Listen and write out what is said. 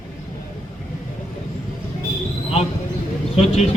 आज स्वच्छ.